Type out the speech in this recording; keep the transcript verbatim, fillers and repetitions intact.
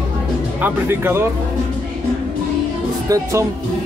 Amplificador Stetsom.